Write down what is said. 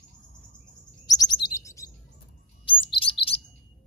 (no speech)